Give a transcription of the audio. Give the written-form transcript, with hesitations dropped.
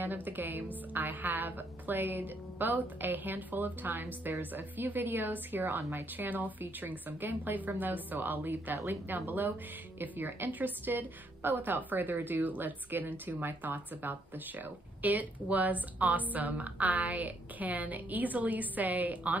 Of the games. I have played both a handful of times. There's a few videos here on my channel featuring some gameplay from those, so I'll leave that link down below if you're interested. But without further ado, let's get into my thoughts about the show. It was awesome. I can easily say on